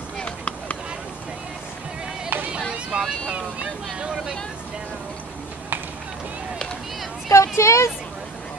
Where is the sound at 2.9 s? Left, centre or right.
Centre.